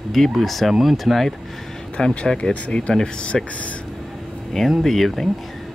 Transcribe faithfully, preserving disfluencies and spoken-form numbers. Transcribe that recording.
Gibbous moon tonight. Time check, it's eight twenty-six in the evening.